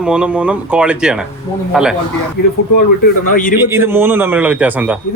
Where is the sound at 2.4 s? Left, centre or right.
Left.